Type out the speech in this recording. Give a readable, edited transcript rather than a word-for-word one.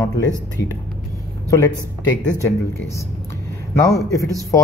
Is theta. So let's take this general case. Now if it is